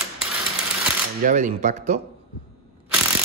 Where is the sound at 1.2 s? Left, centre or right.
Right.